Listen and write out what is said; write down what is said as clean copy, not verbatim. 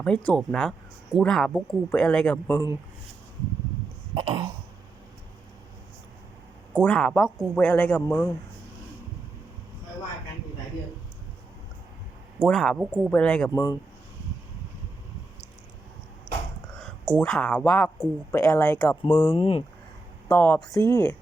ให้จบนะ กูถามว่ากูเป็นอะไรกับมึง กูถามว่ากูเป็นอะไรกับมึง ค่อยว่ากันอีกหลายเดือน กูถามว่ากูเป็นอะไรกับมึง กูถามว่ากูเป็นอะไรกับมึง ตอบสิ